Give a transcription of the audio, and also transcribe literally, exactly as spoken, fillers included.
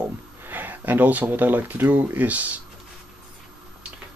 And also what I like to do is